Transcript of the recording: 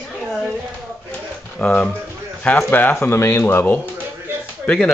Half bath on the main level. Big enough.